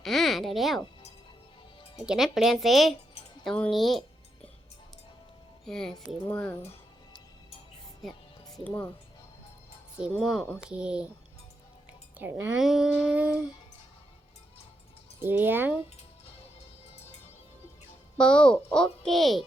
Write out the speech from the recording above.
ได้แล้ว หลังจากนั้นเปลี่ยนสีตรงนี้ สีม่วง เนี่ยสีม่วง สีม่วง โอเค จากนั้น สีเหลือง โบโอเค